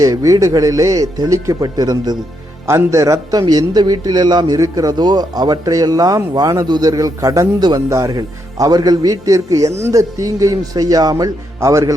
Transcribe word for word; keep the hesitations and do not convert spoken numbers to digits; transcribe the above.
வீடுகளிலே தெளிக்கப்பட்டிருந்தது. அந்த இரத்தம் எந்த வீட்டிலெல்லாம் இருக்கிறதோ அவற்றையெல்லாம் வானதூதர்கள் கடந்து வந்தார்கள். அவர்கள் வீட்டிற்கு எந்த தீங்கையும் செய்யாமல் அவர்கள்.